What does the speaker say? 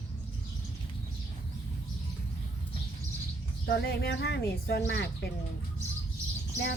ตัวเลขแนวทางนี่ส่วนมากเป็น แนว